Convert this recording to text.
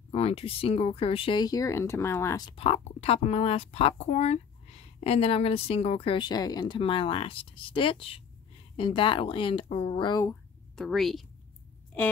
Going to single crochet here into my last top of my last popcorn, and then I'm going to single crochet into my last stitch, and that will end row 3.